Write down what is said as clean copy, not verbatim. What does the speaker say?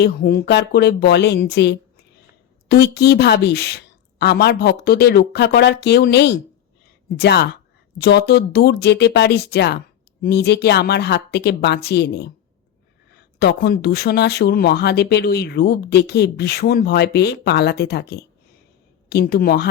হুঙ্কার করে বলেন যে, তুই কি ভাবিস আমার ভক্তদের রক্ষা করার কেউ নেই? যা, যত দূর যেতে পারিস যা, নিজেকে আমার হাত থেকে বাঁচিয়ে নে। তখন দূষণাসুর মহাদেবের ওই রূপ দেখে ভীষণ ভয় পেয়ে পালাতে থাকে। কিন্তু।